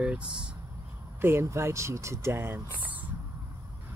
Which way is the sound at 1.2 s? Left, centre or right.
Right.